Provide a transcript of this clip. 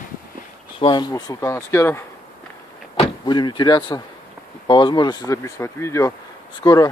С вами был Султан Аскеров. Будем не теряться. По возможности записывать видео. Скоро.